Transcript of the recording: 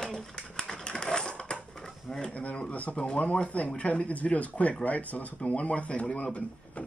All right, and then let's open one more thing. We try to make these videos quick, right? So let's open one more thing. What do you want to open?